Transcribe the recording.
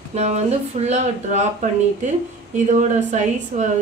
நான் வந்து ஃபுல்லாக ட்ரா பண்ணிவிட்டு இதோட சைஸ்.